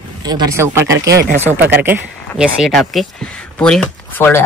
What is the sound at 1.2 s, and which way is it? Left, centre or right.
Speech, right.